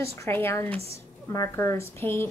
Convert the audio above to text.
Just crayons, markers, paint.